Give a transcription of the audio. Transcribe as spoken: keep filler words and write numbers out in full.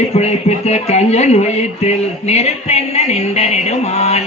பிழைப்பித்த கஞ்சன் வயிற்றில் நெருப்பென்ன நின்ற நெடுமால்.